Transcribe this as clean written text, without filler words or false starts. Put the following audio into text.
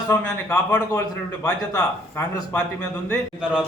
ప్రజాస్వామ్యాన్ని కాపాడుకోవాల్సినటువంటి బాధ్యత కాంగ్రెస్ పార్టీ మీద ఉంది. తర్వాత.